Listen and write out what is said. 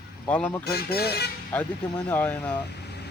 బలము కంటే అధికమని ఆయన.